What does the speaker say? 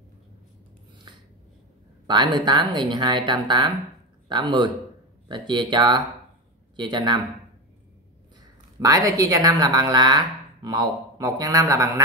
78.280 ta chia cho 5. 7 ta chia cho 5 là bằng là 1, 1 nhân 5 là bằng 5.